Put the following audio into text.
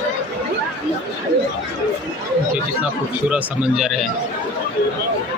देखिए कितना खूबसूरत सा मंजर है।